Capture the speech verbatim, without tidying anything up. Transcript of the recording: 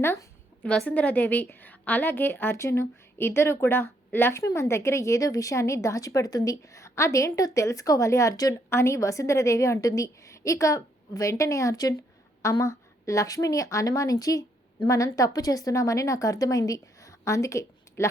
వసుంధరాదేవి అలాగే అర్జున్ ఇద్దరు కూడా లక్ష్మి మన దగ్గర ఏదో విషయాన్ని దాచిపెడుతుంది, అదేంటో తెలుసుకోవాలి అర్జున్ అని వసుంధరదేవి అంటుంది. ఇక వెంటనే అర్జున్, అమ్మ లక్ష్మిని అనుమానించి మనం తప్పు చేస్తున్నామని నాకు అర్థమైంది, అందుకే.